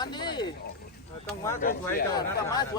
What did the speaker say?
ต้องมาสวยๆเจ้านะ ต้องมาส